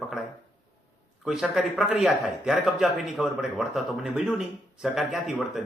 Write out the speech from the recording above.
પકડાય. કોઈ સરકારી પ્રક્રિયા થાય ત્યારે કબજા ફેરની ખબર પડે કે વળતર તો મને મળ્યું નહીં, સરકાર ક્યાંથી વળતર?